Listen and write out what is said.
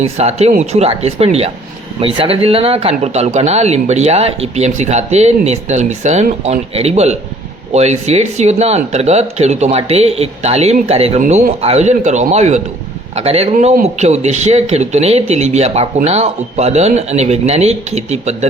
સાથે હું છું રાકેશ પંડ્યા. મહીસાગર જિલ્લાના ખાનપુર તાલુકાના લીંબડિયા એપીએમસી ખાતે National Mission on Edible Oil Seeds યોજના અંતર્ગત ખેડૂતો માટે એક તાલીમ કાર્યક્રમનું આયોજન કરવામાં આવ્યું હતું. આ કાર્યક્રમનો મુખ્ય ઉદ્દેશ્ય ખેડૂતોને તેલીબિયા પાકોના ઉત્પાદન અને વૈજ્ઞાનિક ખેતી પદ્ધતિ.